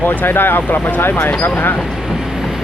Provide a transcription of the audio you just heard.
พอใช้ได้เอากลับมาใช้ใหม่ครับนะฮะ